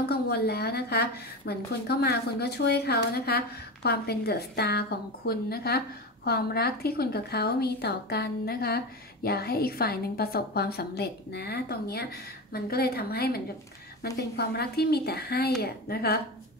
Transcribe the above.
กังวลแล้วนะคะ เหมือนคุณเข้ามาคุณก็ช่วยเขานะคะ ความเป็น The Star ของคุณนะคะ ความรักที่คุณกับเขามีต่อกันนะคะ อยากให้อีกฝ่ายหนึ่งประสบความสำเร็จนะ ตรงนี้มันก็เลยทำให้เหมือนแบบมันเป็นความรักที่มีแต่ให้อะนะคะ